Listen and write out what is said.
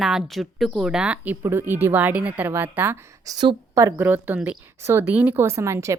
నా జుట్టు కూడా ఇప్పుడు ఇది వాడిన తర్వాత సూపర్ గ్రోత్ ఉంది. సో దీనికోసం అని చెప్పి.